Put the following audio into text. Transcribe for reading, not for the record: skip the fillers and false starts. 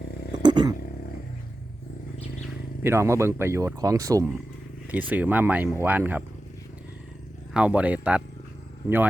พี่น้องมาเบิ่งประโยชน์ของสุ่มที่ซื้อมาใหม่เมื่อวานครับ เฮาบ่ได้ตัด ย่อย